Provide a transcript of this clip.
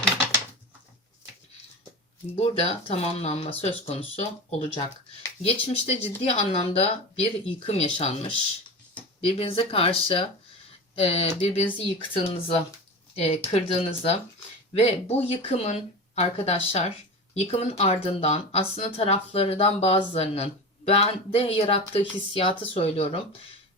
Burada tamamlanma söz konusu olacak. Geçmişte ciddi anlamda bir yıkım yaşanmış. Birbirinize karşı birbirinizi yıktığınızı, kırdığınızı ve bu yıkımın arkadaşlar, yıkımın ardından aslında taraflarından bazılarının bende yarattığı hissiyatı söylüyorum.